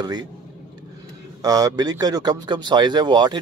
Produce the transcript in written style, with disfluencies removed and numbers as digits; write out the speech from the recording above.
रही है। मिलिंग का जो कम से कम साइज़ है वो 8।